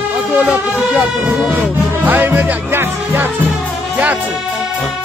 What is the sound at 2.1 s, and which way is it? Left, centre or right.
Music, right.